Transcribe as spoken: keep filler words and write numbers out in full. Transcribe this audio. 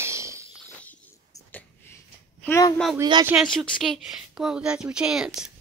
Come on, come on, we got a chance to escape. Come on, we got your chance.